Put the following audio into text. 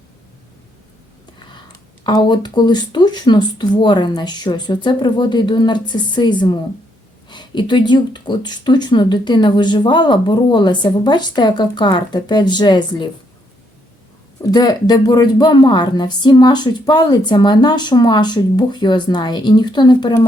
А от коли штучно створене щось, оце приводить до нарцисизму. І тоді от штучно дитина виживала, боролася. Ви бачите, яка карта? П'ять жезлів. Де боротьба марна, всі машуть палицями, а нашу машуть, Бог його знає, і ніхто не перемагає.